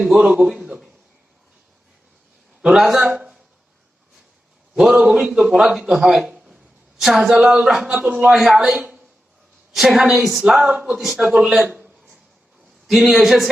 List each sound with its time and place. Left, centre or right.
0.0 s a man's voice: centre
2.6 s speech: centre
4.8 s a man's voice: centre
6.0 s a sound: centre
7.0 s a man's voice: centre
11.6 s speech: right
12.9 s a man's voice: centre